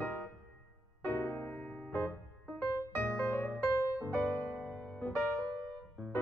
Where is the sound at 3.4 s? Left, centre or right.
Left.